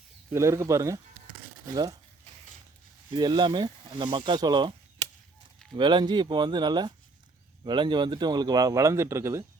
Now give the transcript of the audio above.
இதில் இருக்குது பாருங்கள், இது எல்லாமே அந்த மக்காச்சோளம் விளைஞ்சி இப்போ வந்து நல்லா விளைஞ்சி வந்துட்டு உங்களுக்கு வளர்ந்துட்டுருக்குது.